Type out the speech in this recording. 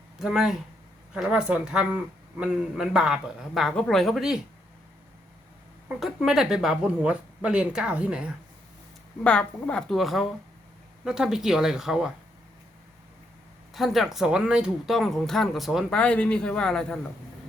ทำไม คารวะสอนธรรมมันบาปเหรอบาปก็ปล่อยเขาไปดิ มันก็ไม่ได้ไปบาปบนหัวบาเรียนเก้าที่ไหนอะ บาปก็บาปตัวเขา แล้วท่านไปเกี่ยวอะไรกับเขาอะ ท่านจะสอนในถูกต้องของท่านก็สอนไปไม่มีใครว่าอะไรท่านหรอก